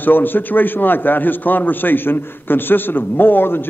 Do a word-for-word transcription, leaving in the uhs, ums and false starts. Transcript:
So in a situation like that, his conversation consisted of more than